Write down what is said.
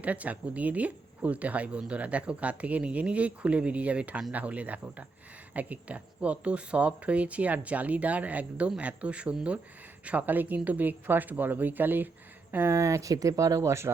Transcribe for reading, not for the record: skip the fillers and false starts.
এটা চাকু দিয়ে দিয়ে খুলতে হয় বন্ধুরা। দেখো গা থেকে নিজে নিজেই খুলে বেরিয়ে যাবে ঠান্ডা হলে। দেখো ওটা এক একটা কত সফট হয়েছে আর জালিদার একদম, এত সুন্দর। সকালে কিন্তু ব্রেকফাস্ট বলো, বিকালে খেতে পারো বা।